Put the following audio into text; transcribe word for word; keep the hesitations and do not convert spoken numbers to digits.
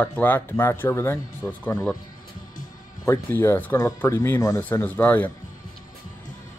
Black to match everything, so it's going to look quite the, uh, it's going to look pretty mean when it's in its Valiant.